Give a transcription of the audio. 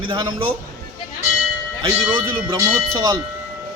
సన్నిధానంలో 5 రోజులు బ్రహ్మోత్సవాలు.